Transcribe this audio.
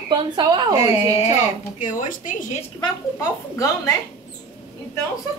Ocupando só o arroz, gente, ó. Porque hoje tem gente que vai ocupar o fogão, né? Então só